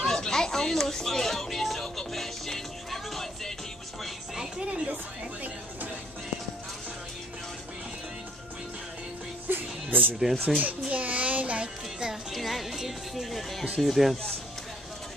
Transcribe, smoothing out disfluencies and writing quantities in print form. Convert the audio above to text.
I almost fit. I fit in this perfect. You guys are dancing? Yeah, I like it though. Do not see the dance. Let's see you dance.